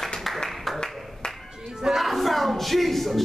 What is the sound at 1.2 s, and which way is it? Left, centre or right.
Clapping, left.